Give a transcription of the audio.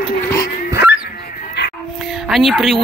Они